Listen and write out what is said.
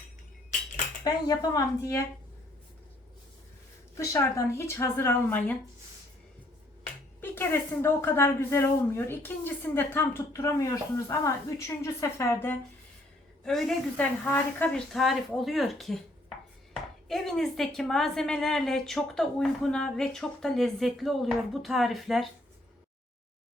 Ben yapamam diye dışarıdan hiç hazır almayın. Bir keresinde o kadar güzel olmuyor. İkincisinde tam tutturamıyorsunuz ama üçüncü seferde öyle güzel, harika bir tarif oluyor ki. Evinizdeki malzemelerle çok da uyguna ve çok da lezzetli oluyor bu tarifler.